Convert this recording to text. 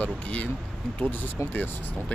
Aruki em todos os contextos. Então tem